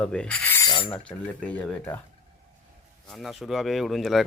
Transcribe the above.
হবে রান্নার চ্যানেলে পেয়ে যাবে এটা। রান্না শুরু হবে উড়ন জেলার।